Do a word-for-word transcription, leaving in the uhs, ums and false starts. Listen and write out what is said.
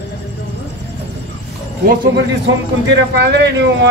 ಓಸು ಮಂದಿ ಸುಮ್ ಕುಂತೀರಪ್ಪ ಅಂದ್ರೆ ನೀವು.